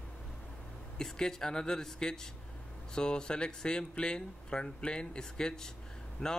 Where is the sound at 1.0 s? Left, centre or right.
Centre.